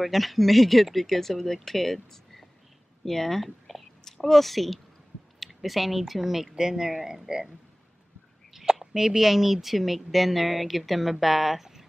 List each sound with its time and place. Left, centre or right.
0.0 s speech: centre
8.5 s speech: centre